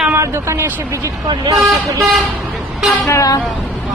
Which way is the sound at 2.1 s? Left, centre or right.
Centre.